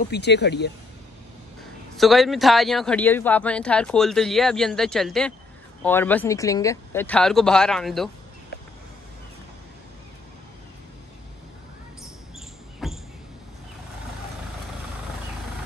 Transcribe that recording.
वो पीछे खड़ी है। सो गाइस मैं थार यहाँ खड़ी है, अभी पापा ने थार खोल तो लिया, अभी अंदर चलते हैं और बस निकलेंगे। तो थार को बाहर आने दो।